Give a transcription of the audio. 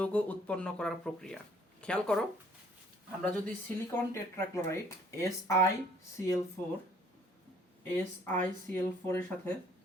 যৌগ উৎপন্ন করার প্রক্রিয়া। খেয়াল করো, আমরা যদি silicon tetrachloride SiCl4 এর সাথে